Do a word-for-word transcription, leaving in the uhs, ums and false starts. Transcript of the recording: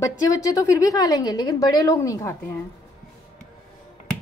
बच्चे बच्चे तो फिर भी खा लेंगे, लेकिन बड़े लोग नहीं खाते हैं।